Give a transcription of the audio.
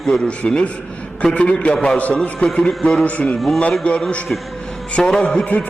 Görürsünüz. Kötülük yaparsanız kötülük görürsünüz. Bunları görmüştük. Sonra Hüdhüd.